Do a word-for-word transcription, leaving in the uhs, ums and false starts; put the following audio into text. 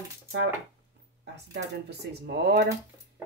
Fala a cidade onde vocês moram.